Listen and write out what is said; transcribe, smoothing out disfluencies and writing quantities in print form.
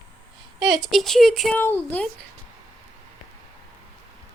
Evet, iki yükü aldık.